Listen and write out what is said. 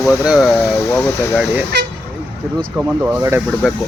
ಹೋದರೆ ಹೋಗುತ್ತೆ ಗಾಡಿ. ತಿರುಗಿಸ್ಕೊಂಬಂದು ಒಳಗಡೆ ಬಿಡಬೇಕು.